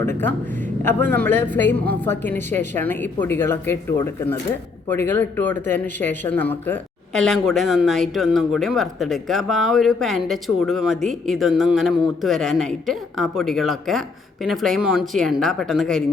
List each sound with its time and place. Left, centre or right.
0.9 s a woman's voice: centre